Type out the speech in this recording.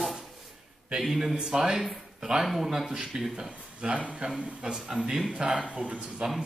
Der Ihnen 2, 3 Monate später sagen kann, was an dem Tag, wo wir zusammen